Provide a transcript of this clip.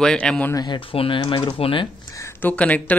M1 headphone है, microphone है। तो कनेक्टर।